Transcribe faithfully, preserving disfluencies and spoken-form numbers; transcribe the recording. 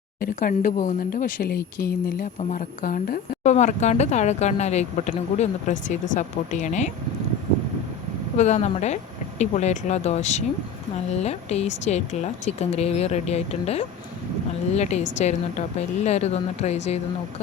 കണ്ടു പോകുന്നുണ്ട്, പക്ഷേ ലൈക്ക് ചെയ്യുന്നില്ല. അപ്പോൾ മറക്കാണ്ട് അപ്പോൾ മറക്കാണ്ട് താഴെ കാണുന്ന ലൈക്ക് ബട്ടണും കൂടി ഒന്ന് പ്രസ് ചെയ്ത് സപ്പോർട്ട് ചെയ്യണേ. അപ്പോൾ ഇതാ നമ്മുടെ അടിപൊളിയായിട്ടുള്ള ദോശയും നല്ല ടേസ്റ്റി ആയിട്ടുള്ള chicken gravy ready ആയിട്ടുണ്ട്. നല്ല ടേസ്റ്റ് ആയിരുന്നു കേട്ടോ. അപ്പോൾ എല്ലാവരും ഇതൊന്ന് ട്രൈ ചെയ്ത് നോക്കുക.